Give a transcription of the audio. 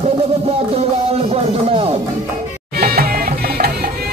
ప్రార్థనలు కావాలని కోరుతున్నాం.